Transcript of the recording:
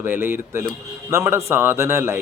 വിലയിരുത്തലും നമ്മുടെ സാധന.